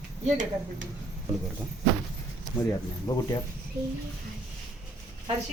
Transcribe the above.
ये ग कार्तिकी. चालू करतो. मध्ये आत नाही बघू टॅप. हर्षी.